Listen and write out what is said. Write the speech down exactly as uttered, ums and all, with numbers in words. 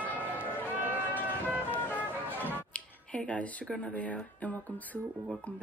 Hey guys, it's your girl Nevaeh, and welcome to welcome back.